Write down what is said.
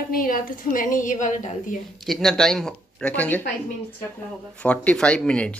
नहीं रहा था तो मैंने ये वाला डाल दिया है। कितना टाइम रखेंगे? 45 मिनट्स रखना होगा। 45 मिनट्स।